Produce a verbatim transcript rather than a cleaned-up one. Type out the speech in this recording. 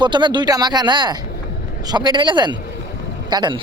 প্রথমে দুইটা মাখান, হ্যাঁ সব কেটে ফেলেছেন? কাটেন।